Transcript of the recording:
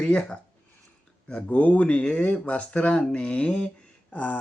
గోవుని వస్త్రాన్ని.